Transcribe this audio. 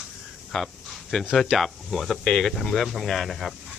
ครับ เซ็นเซอร์จับหัวสเปรย์ก็จะเริ่มทำงานนะครับ